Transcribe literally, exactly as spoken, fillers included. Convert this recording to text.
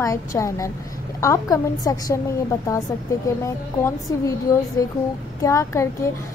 My channel. आप comment section में ये बता सकते कि मैं कौन सी वीडियोस देखूं, क्या करके।